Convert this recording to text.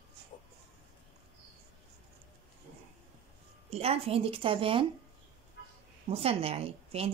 الآن في عندي كتابين مثنى، يعني في عندي.